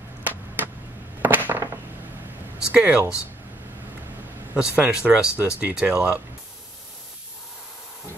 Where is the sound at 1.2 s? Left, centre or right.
Right.